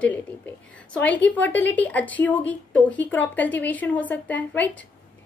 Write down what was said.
पे। सॉइल की फर्टिलिटी अच्छी होगी तो ही क्रॉप कल्टीवेशन हो सकता है, राइट।